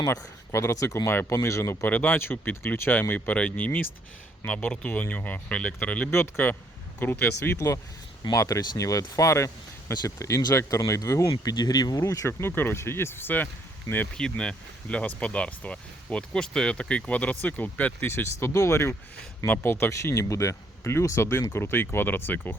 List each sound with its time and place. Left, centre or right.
0.0 s speech: left
1.1 s speech: left
8.2 s speech: left
11.5 s speech: left
14.2 s speech: centre
18.1 s speech: left